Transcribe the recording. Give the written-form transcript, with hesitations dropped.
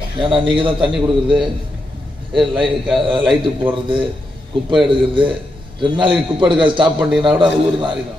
ஏன்னா நீங்கள் தான் தண்ணி கொடுக்குறது, லைட்டு போடுறது, குப்பை எடுக்கிறது. 2 நாளைக்கு குப்பை எடுக்க ஸ்டாப் பண்ணிங்கன்னா கூட அந்த ஊர் நாறிடும்.